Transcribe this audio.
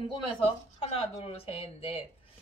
궁금해서 하나, 둘, 셋, 넷.